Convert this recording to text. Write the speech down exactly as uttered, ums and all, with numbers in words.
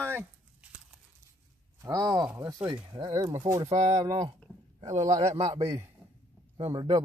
Oh, let's see. There's my forty-five and all. That look like that might be some of the double.